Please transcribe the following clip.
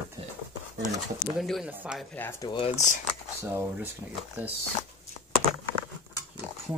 Pit. We're gonna do it in the fire pit afterwards. So we're just gonna get this.